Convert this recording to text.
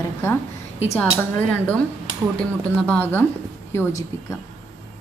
വരക്കുക. ഈ ചാപങ്ങൾ രണ്ടും കൂട്ടിമുട്ടുന്ന ഭാഗം യോജിപ്പിക്കുക.